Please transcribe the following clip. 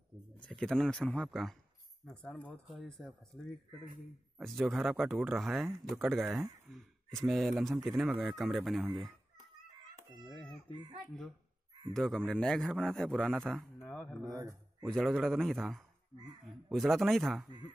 अच्छा, कितना नुकसान हुआ आपका? नुकसान बहुत हुआ, जैसे फसल भी कट गई। अच्छा, जो घर आपका टूट रहा है, जो कट गया है, इसमें लमसम कितने कमरे बने होंगे? कमरे हैं 3, 2। दो कमरे। नया घर बना था या पुराना था? नया घर बना। उजड़ा उजड़ा तो नहीं था? उजड़ा तो नहीं था?